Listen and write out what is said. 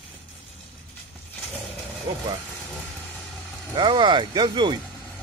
Опа. Давай, газуй.